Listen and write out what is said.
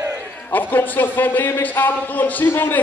Afkomstig van BMX Apeldoorn, Simone.